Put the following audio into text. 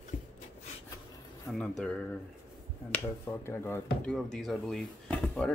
Another anti-fog. I got two of these, I believe. But I